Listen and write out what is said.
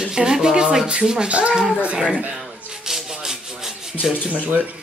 And I think it's like too much tax. Sorry. You said it's too much what?